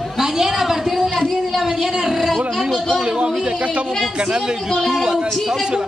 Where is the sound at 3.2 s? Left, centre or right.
Right.